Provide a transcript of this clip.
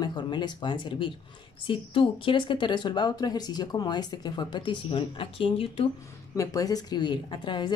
Mejor me les puedan servir. Si tú quieres que te resuelva otro ejercicio como este que fue petición aquí en YouTube, me puedes escribir a través de